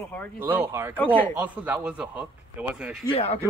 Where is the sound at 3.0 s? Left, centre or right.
Centre.